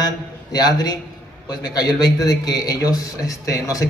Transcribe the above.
De Adri, pues me cayó el 20 de que ellos no se